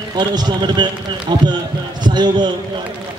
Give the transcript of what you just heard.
और उस टूर्नामेंट में आप सहयोग।